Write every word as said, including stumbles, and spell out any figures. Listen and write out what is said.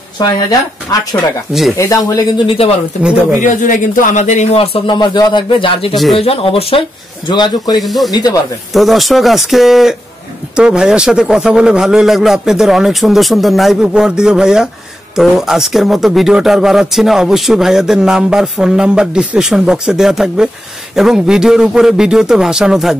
ছয় হাজার আটশো টাকা। এই দাম হলে কিন্তু নিতে পারবেন। পুরো ভিডিও জুড়ে কিন্তু আমাদের imo WhatsApp number দেওয়া থাকবে, যার যেটা প্রয়োজন অবশ্যই যোগাযোগ করে কিন্তু নিতে পারবেন। তো দর্শক, আজকে তো ভাইয়ার সাথে কথা বলে ভালোই লাগলো, আপনাদের অনেক সুন্দর সুন্দর নাইফ উপহার দিবে ভাইয়া। তো আজকের মতো ভিডিওটা আর বাড়াচ্ছি না। অবশ্যই ভাইয়াদের number, phone number description বক্সে দেওয়া থাকবে এবং ভিডিওর উপরে ভিডিওতে ভাসানো থাকবে।